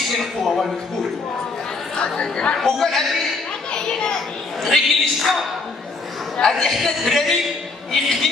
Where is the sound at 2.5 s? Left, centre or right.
Centre.